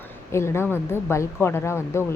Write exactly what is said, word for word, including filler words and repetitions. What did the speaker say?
இல்லைனா வந்து பல்க் ஆர்டராக வந்து உங்களுக்கு.